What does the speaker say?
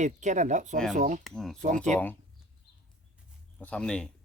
แค่นั้นแล้ว 22 27 ก็ซ้ำนี่